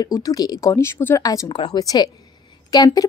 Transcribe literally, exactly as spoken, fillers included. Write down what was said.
উদ্যোগে গণেশ পুজোর আয়োজন করা হয়েছে। ক্যাম্পের।